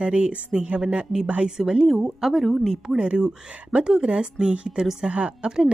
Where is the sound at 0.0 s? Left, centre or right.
Right.